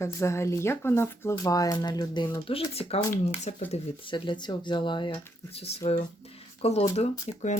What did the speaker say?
Взагалі, як вона впливає на людину? Дуже цікаво мені це подивитися. Для цього взяла я цю свою колоду, яку я